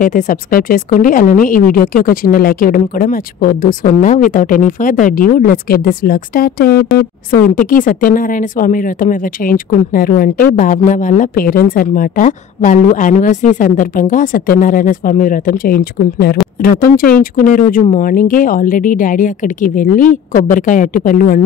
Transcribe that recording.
అయితే సబ్స్క్రైబ్ చేసుకోండి. అలానే ఈ వీడియోకి ఒక చిన్న లైక్ ఇవ్వడం కూడా మర్చిపోవద్దు. So now without any further ado let's get this vlog started. So ఇంతకీ సత్యనారాయణ స్వామి వ్రతం ఎవరు చేయించుకుంటున్నారు అంటే భావన వాళ్ళ పేరెంట్స్ అన్నమాట. వాళ్ళు యానివర్సరీ సందర్భంగా సత్యనారాయణ స్వామి వ్రతం చేయించుకుంటున్నారు. వ్రతం చేయించుకునే రోజు మార్నింగే ఆల్రెడీ డాడీ అక్కడికి వెళ్ళి కొబ్బరికాయ, అరటిపళ్ళు అన్ని